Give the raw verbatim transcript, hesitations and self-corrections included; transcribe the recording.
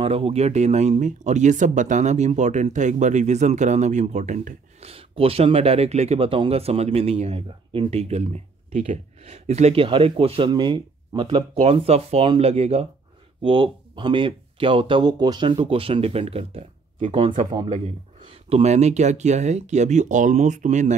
हमारा हो गया डे नाइन में, और ये सब बताना भी इंपॉर्टेंट था, एक बार रिवीजन कराना भी इंपॉर्टेंट है। क्वेश्चन मैं डायरेक्ट लेके बताऊंगा, समझ में नहीं आएगा इंटीग्रल में, ठीक है। इसलिए कि हर एक क्वेश्चन में मतलब कौन सा फॉर्म लगेगा वो हमें क्या होता है, वो question to question depend करता है कि कौन सा फॉर्म लगेगा। तो मैंने क्या किया है कि अभी ऑलमोस्ट तुम्हें।